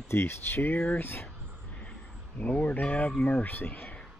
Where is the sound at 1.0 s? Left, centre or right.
Left.